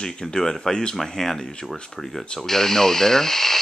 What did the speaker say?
You can do it. If I use my hand, it usually works pretty good. So we got a no there.